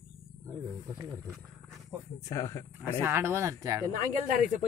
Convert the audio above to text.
अरे कसं करतो? असं आडवं धरते, आडवं. नांगेल धरायचं.